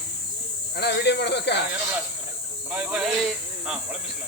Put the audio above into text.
ಅಣ್ಣ, ವಿಡಿಯೋ ಮಾಡ್ಬೇಕಾ?